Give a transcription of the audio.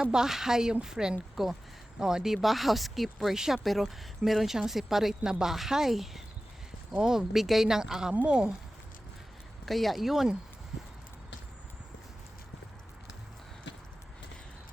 Bahay yung friend ko. Oh, 'di ba housekeeper siya pero meron siyang separate na bahay. Oh, bigay ng amo. Kaya yun.